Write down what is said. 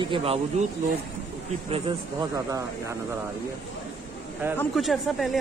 के बावजूद लोग की प्रेजेंस बहुत ज़्यादा यहाँ नज़र आ रही है। हम कुछ अर्सा पहले।